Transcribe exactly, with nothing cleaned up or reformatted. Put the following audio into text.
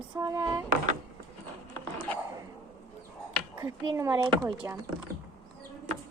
Sonra kırk bir numarayı koyacağım.